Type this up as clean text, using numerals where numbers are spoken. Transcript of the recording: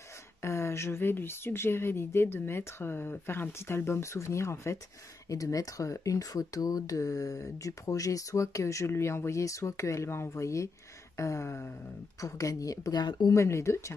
Je vais lui suggérer l'idée de faire un petit album souvenir en fait, et de mettre une photo du projet, soit que je lui ai envoyé, soit qu'elle m'a envoyé, pour gagner, ou même les deux, tiens.